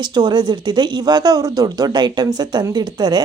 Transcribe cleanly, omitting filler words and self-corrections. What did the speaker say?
Storage ಇಡ್ತಿದ್ದೆ. ಇವಾಗ ಅವರು ದೊಡ್ಡ ದೊಡ್ಡ ಐಟಮ್ಸೇ ತಂದಿಡ್ತಾರೆ.